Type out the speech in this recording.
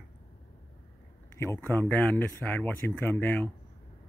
He'll come down this side. Watch him come down.